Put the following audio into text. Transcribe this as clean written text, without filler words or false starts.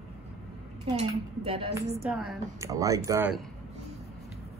Okay, that is done. I like that.